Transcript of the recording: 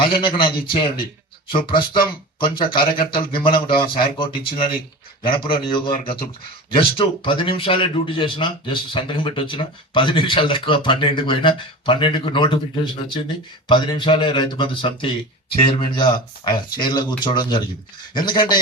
రాజన్నకు నాది ఇచ్చేయండి. సో ప్రస్తుతం కొంచెం కార్యకర్తలు నిమ్మలంగా సార్ కోటి ఇచ్చిందని గణపురం నియోజకవర్గ జస్ట్ 10 నిమిషాలే డ్యూటీ చేసిన, జస్ట్ సంతకం పెట్టి వచ్చిన, 10 నిమిషాలు తక్కువ 12కు పోయినా 12కు నోటిఫికేషన్ వచ్చింది. 10 నిమిషాలే రైతు బంధు సమితి చైర్మన్ గా ఆ చైర్లో కూర్చోవడం జరిగింది. ఎందుకంటే.